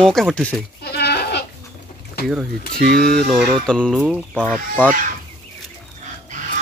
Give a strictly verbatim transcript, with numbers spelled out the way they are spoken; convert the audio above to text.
Oke wedhuse. Piro siji, loro, telu, papat.